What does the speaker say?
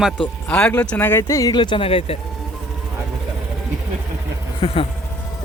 ಮಾತು ಆಗಲೂ ಚೆನ್ನಾಗೈತೆ, ಈಗಲೂ ಚೆನ್ನಾಗೈತೆ.